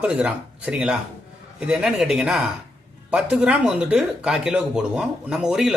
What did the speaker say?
40 gram, சரிங்களா? இது என்னன்னு கேட்டிங்கன்னா 10 கிராம் வந்துட்டு 1/4 கிலோவுக்கு போடுவோம். நம்ம 1 கிலோ.